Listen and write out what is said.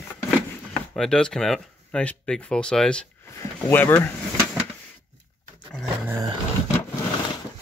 When it does come out, nice big full-size Weber. And then